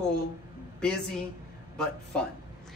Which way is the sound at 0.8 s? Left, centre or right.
Centre.